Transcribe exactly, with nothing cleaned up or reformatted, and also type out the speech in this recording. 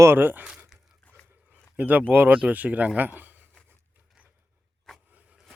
Bore இதை போர் ஓட்டி வச்சுக்கிறாங்க.